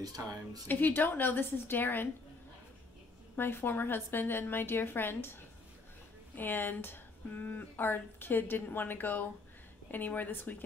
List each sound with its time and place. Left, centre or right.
0.0 s a woman's voice: right
0.7 s speech: left
3.3 s speech: left